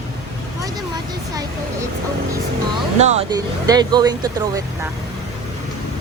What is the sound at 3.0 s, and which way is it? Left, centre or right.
Speech, right.